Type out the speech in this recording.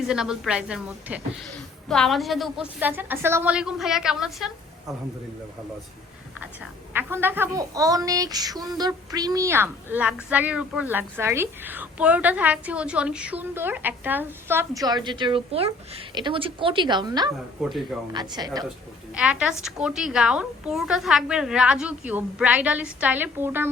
Reasonable প্রাইসের মধ্যে। তো আমাদের সাথে উপস্থিত আছেন, আসসালামু আলাইকুম ভাইয়া, কেমন আছেন? আলহামদুলিল্লাহ, ভালো আছি। আচ্ছা, এখন দেখাবো অনেক সুন্দর প্রিমিয়াম লাক্সারির উপর লাক্সারি। পুরোটা থাকছে হচ্ছে অনেক সুন্দর একটা সফট জর্জেটের উপর। এটা হচ্ছে কোটি গাউন না? হ্যাঁ, কোটি গাউন। আচ্ছা, এটা অ্যাটাচড কোটি গাউন। পুরোটা থাকবে রাজকীয় ব্রাইডাল স্টাইলে পুরোটার।